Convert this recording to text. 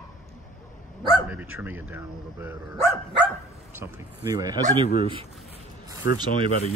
Maybe trimming it down a little bit or something. Anyway, it has a new roof. Roof's only about a